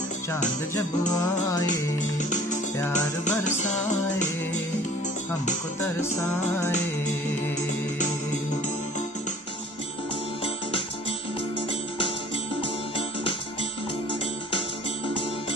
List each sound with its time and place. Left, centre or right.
1.7 s music: left
12.6 s music: centre